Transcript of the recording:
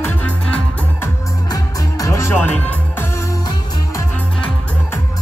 Go, Shawnee.